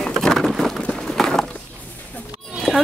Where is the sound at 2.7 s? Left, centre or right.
Centre.